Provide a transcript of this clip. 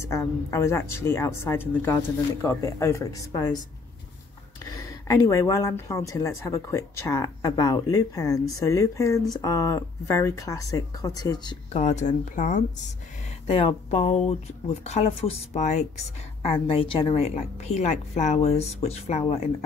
I was actually outside in the garden and it got a bit overexposed. Anyway, while I'm planting, let's have a quick chat about lupines. So lupines are very classic cottage garden plants. They are bold with colourful spikes and they generate like pea-like flowers which flower in